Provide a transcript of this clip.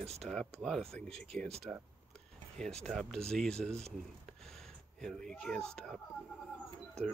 Stop. A lot of things you can't stop. You can't stop diseases, and you can't stop.